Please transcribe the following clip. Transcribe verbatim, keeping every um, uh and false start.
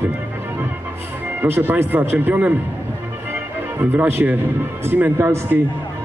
Proszę Państwa, czempionem w rasie simentalskiej.